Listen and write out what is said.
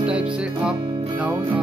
Type से up down.